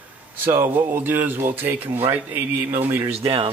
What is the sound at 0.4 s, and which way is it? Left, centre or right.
Speech, right.